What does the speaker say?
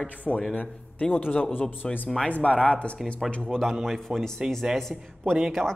Smartphone, né? Tem outras opções mais baratas que nem pode rodar num iPhone 6S, porém aquela